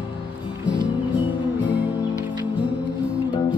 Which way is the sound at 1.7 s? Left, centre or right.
Centre.